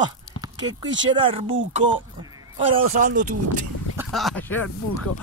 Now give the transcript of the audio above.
Che qui c'era il buco, ora lo sanno tutti. C'era il buco.